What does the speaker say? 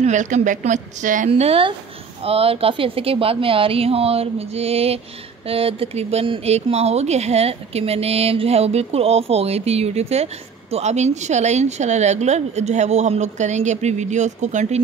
Welcome back to my channel. और काफ़ी अरसे के बाद मैं आ रही हूँ और मुझे तकरीबन एक माह हो गया है कि मैंने जो है वो बिल्कुल ऑफ हो गई थी यूट्यूब से। तो अब इंशाल्लाह रेगुलर जो है वो हम लोग करेंगे अपनी वीडियोस को कंटिन्यू।